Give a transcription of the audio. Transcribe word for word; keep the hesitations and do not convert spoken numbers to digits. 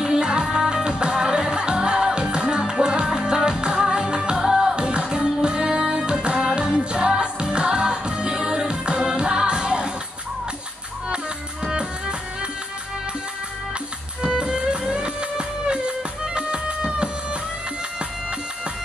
Laugh about it. Oh, it's not worth our time. Oh, we can live without 'em. Just a beautiful life.